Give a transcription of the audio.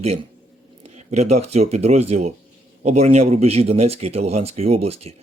В рядах цього підрозділу обороняв рубежі Донецької та Луганської області.